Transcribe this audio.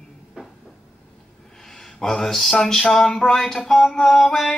Well, the sun shone bright upon the way.